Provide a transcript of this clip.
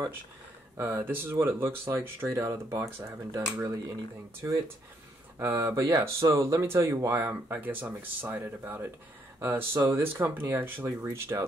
Watch. This is what it looks like straight out of the box. I haven't done really anything to it. But yeah, so let me tell you why I guess I'm excited about it. So this company actually reached out